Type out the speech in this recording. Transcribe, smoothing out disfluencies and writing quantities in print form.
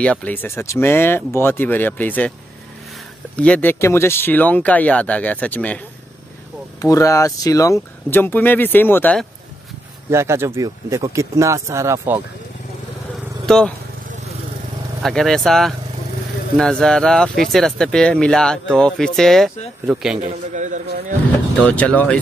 बढ़िया प्लेस है, सच में बहुत ही बढ़िया प्लेस है। ये देख के मुझे शिलोंग का याद आ गया सच में, पूरा शिलोंग। जम्पू में भी सेम होता है। यहाँ का जो व्यू देखो कितना सारा फॉग। तो अगर ऐसा नज़ारा फिर से रास्ते पे मिला तो फिर से रुकेंगे। तो चलो।